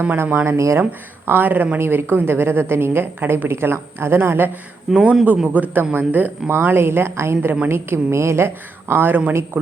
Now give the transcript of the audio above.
திருமணமான நேரம் 6:30 மணி வரைக்கும் இந்த விரதத்தை நீங்கள் கடைபிடிக்கலாம். அதனால் நோன்பு முகூர்த்தம் வந்து மாலையில் 5:30 மணிக்கு மேலே 6 மணிக்குள்ள.